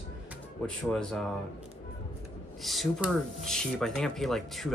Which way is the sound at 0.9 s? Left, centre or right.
Centre.